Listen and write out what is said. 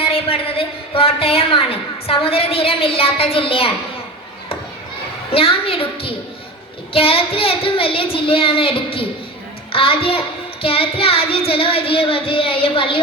അറിയപ്പെടുന്നത് കോട്ടയമാണ്. സമുദ്രതീരമില്ലാത്ത ജില്ലയാണ്. ഞാൻ ഇടുക്കി. കേരളത്തിലെ ഏറ്റവും വലിയ ജില്ലയാണ് ഇടുക്കി. കേരളത്തിലെ ആദ്യ ജലവൈദ്യുത പദ്ധതിയായ പള്ളി.